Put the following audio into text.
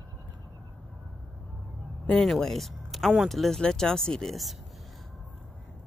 But anyways, I want to just let y'all see this.